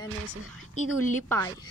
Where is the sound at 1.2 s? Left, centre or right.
Centre.